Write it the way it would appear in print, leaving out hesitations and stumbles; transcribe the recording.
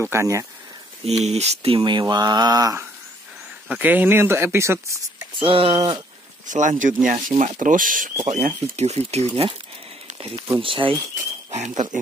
Bukannya istimewa. Oke, ini untuk episode selanjutnya, simak terus pokoknya video-videonya dari Bonsai Hunter.